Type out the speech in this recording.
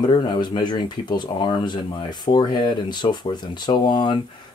And I was measuring people's arms and my forehead and so forth and so on.